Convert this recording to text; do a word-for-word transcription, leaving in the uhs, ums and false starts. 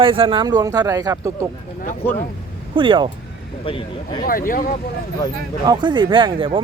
ไปสนามหลวงเท่าไหร่ครับ ตุกตุก คน ผู้เดียว ไปดี ร้อยเดียวครับ เอาขึ้นสีแพงเดี๋ยวผม。